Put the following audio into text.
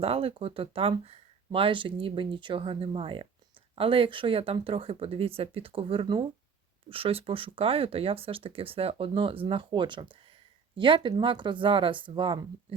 Здалеку, то там майже ніби нічого немає. Але якщо я там трохи, подивіться, підковерну, щось пошукаю, то я все ж таки все одно знаходжу. Я під макро зараз вам